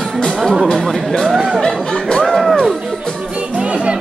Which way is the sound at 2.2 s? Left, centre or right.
Centre.